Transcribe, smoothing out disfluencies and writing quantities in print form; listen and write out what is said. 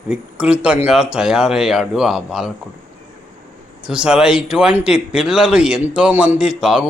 వికృతంగా తయారయ్యాడు ఆ బాలకుడు. చూసారా, ఇటువంటి పిల్లలు ఎంతోమంది తాగు.